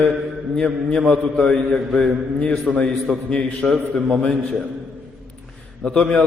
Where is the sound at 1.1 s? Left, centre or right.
Centre.